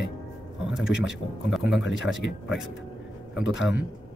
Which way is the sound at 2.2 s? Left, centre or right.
Left.